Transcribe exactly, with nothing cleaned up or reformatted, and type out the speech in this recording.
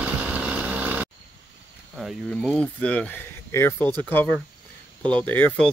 Uh, you remove the air filter cover, pull out the air filter.